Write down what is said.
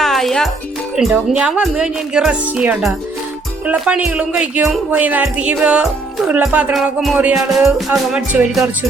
ചായ ഉണ്ടാവും. ഞാൻ വന്നു കഴിഞ്ഞാൽ എനിക്ക് റെസ്റ്റ് ചെയ്യണ്ട, ഉള്ള പണികളും കഴിക്കും. വൈകുന്നേരത്തേക്ക് ഇപ്പോൾ ഉള്ള പാത്രങ്ങളൊക്കെ മോറിയാൾ അകം അടിച്ചു വാരി തുടച്ചു.